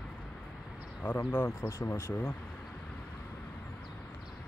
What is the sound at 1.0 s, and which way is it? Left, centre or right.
Speech, left.